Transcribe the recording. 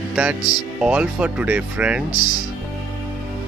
That's all for today, friends.